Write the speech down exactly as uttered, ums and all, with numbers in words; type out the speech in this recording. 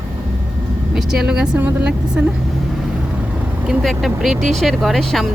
মিষ্টি আলু গাছের মতো লাগতেছে না? কিন্তু একটা ব্রিটিশের ঘরের সামনে।